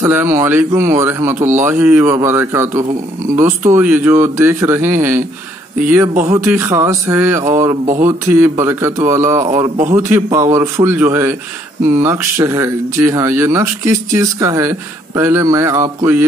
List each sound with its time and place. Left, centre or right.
0.0 s speech: centre
6.2 s speech: centre
7.8 s speech: right
8.1 s speech: centre